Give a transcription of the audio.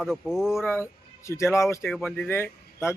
ಅದು ಪೂರ ಶಿಥಿಲಾವಸ್ಥೆಗೆ ಬಂದಿದೆ.